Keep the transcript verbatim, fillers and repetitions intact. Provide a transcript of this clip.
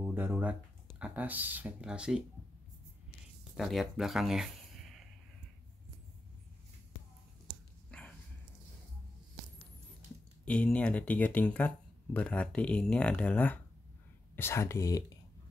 Darurat atas ventilasi. Kita lihat belakangnya. Ini ada tiga tingkat, berarti ini adalah S H D.